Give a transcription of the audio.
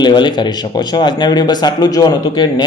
લેવલે કરી શકો છો. આજના વિડીયો બસ આટલું જ જોવાનું હતું કે.